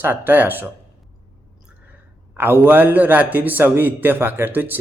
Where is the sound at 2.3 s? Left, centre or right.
Right.